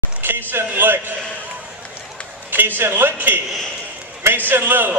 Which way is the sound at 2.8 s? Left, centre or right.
Right.